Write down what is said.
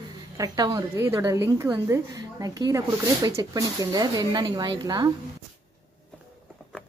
கரெக்டாகவும் இருக்குது. இதோட லிங்க் வந்து நான் கீழே கொடுக்குறேன், போய் செக் பண்ணிக்கோங்க. வேணும்னா நீங்கள் வாங்கிக்கலாம்.